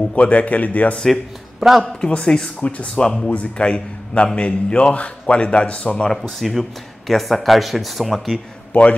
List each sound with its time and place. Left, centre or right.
0.1 s speech: left
0.9 s speech: centre
1.6 s a man's voice: centre
2.0 s speech: centre
3.3 s a man's voice: left
6.4 s speech: centre